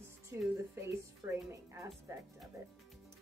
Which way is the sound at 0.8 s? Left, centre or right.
Right.